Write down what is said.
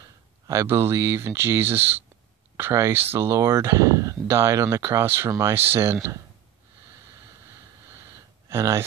I believe in Jesus Christ, the Lord, died on the cross for my sin. And I